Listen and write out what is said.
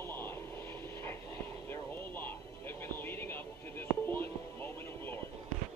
Their whole lives have been leading up to this one moment of glory.